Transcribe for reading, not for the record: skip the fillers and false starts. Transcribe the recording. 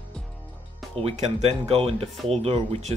We can then go in the folder which